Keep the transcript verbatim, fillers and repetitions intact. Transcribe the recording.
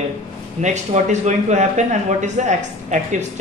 Next, what is going to happen and what is the active